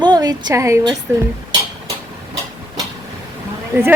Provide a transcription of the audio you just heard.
બહુ ઈચ્છા હે એ વસ્તુની. જો.